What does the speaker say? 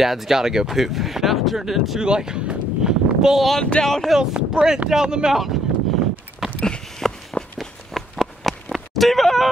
Dad's got to go poop. Now it turned into full on downhill sprint down the mountain. Steven!